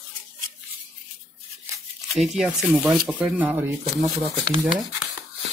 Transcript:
एक ही हाथ से मोबाइल पकड़ना और ये करना थोड़ा कठिन जा रहा है।